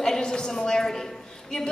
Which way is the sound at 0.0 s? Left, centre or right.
Centre.